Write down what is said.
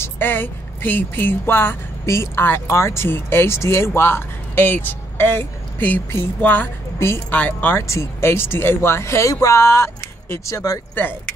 HAPPYBIRTHDAY. HAPPYBIRTHDAY. Hey, Rock, it's your birthday.